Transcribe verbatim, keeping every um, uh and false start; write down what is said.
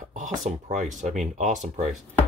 Awesome price. I mean, awesome price.